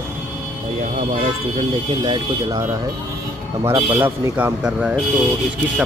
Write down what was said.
और यहाँ हमारा स्टूडेंट देखिए लाइट को जला रहा है, हमारा बल्ब नहीं काम कर रहा है, तो इसकी।